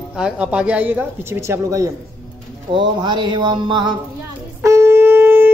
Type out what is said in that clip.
आप आगे आइएगा, पीछे पीछे आप लोग आइए। ओम हरि ओम।